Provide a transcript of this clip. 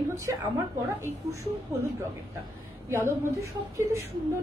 হচ্ছে আমার পরা এই কুসুম হলুদ রঙেরটা, ইয়েলোর মধ্যে সবচেয়ে সুন্দর।